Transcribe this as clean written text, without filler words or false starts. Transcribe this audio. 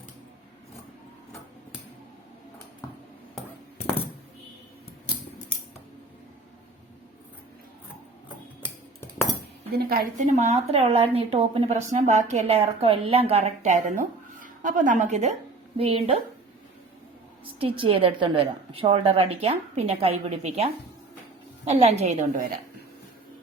ഇതിന് കഴുത്തിന് മാത്രമേ ഉള്ളായിരുന്നു ഈ ടോപ്പിന് പ്രശ്നം, ബാക്കിയെല്ലാം ഇറക്കം എല്ലാം കറക്റ്റായിരുന്നു. അപ്പോൾ നമുക്കിത് വീണ്ടും സ്റ്റിച്ച് ചെയ്തെടുത്തോണ്ട് വരാം. ഷോൾഡർ അടിക്കാം, പിന്നെ കൈ പിടിപ്പിക്കാം, എല്ലാം ചെയ്തുകൊണ്ട് വരാം.